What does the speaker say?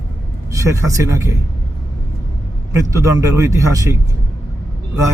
শেখ হাসিনাকে মৃত্যুদণ্ডের ঐতিহাসিক রায়।